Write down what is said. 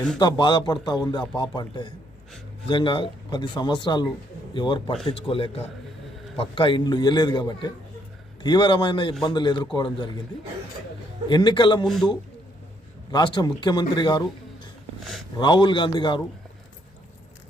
ఎంత బాధపడతా ఉంది ఆ పాప అంటే, నిజంగా 10 సంవత్సరాలు ఎవరు పట్టించుకోలేక పక్కా ఇండ్లు ఇవ్వలేదు కాబట్టి తీవ్రమైన ఇబ్బందులు ఎదుర్కోవడం జరిగింది. ఎన్నికల ముందు రాష్ట్ర ముఖ్యమంత్రి గారు రాహుల్ గాంధీ గారు.